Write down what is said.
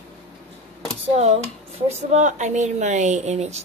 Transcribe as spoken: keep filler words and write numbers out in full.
So, first of all, I made my image.